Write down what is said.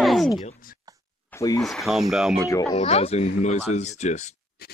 Please calm down with your orgasm noises. Just.